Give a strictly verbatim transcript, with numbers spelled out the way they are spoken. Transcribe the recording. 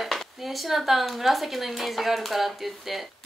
ね、しゅなたん紫のイメージがあるからって言って。